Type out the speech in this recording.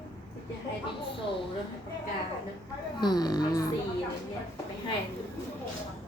ที่จะให้ดินโซเนาะให้ปากกาเนาะ อืม ให้สีอะไรเงี้ยไปให้